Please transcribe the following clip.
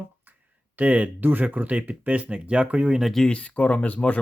Ти дуже крутий підписник, дякую і надіюсь, скоро ми зможемо.